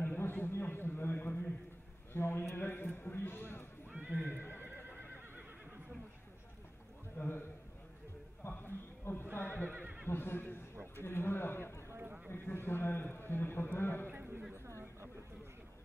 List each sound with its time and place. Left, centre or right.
0.0 s a sound: left
2.1 s a man's voice: left
4.0 s speech: right
4.3 s speech: left
7.2 s a sound: left
8.5 s neigh: left
9.7 s neigh: right
10.0 s speech: left
11.0 s a sound: left